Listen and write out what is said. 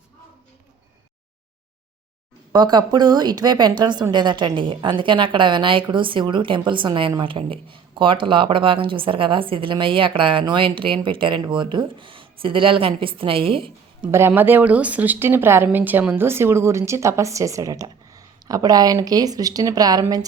ఒకప్పుడు ఇటువైపు ఎంట్రన్స్ ఉండేదటండి. అందుకని అక్కడ వినాయకుడు, శివుడు టెంపుల్స్ ఉన్నాయన్నమాట అండి. కోట లోపల భాగం చూసారు కదా, శిథిలమయ్యి అక్కడ నో ఎంట్రీ అని పెట్టారండి బోర్డు. శిథిలాలు కనిపిస్తున్నాయి. బ్రహ్మదేవుడు సృష్టిని ప్రారంభించే ముందు శివుడు గురించి తపస్సు చేశాడట. అప్పుడు ఆయనకి సృష్టిని ప్రారంభించ.